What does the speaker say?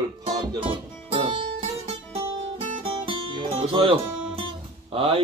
반대로. 예. 어서 와요.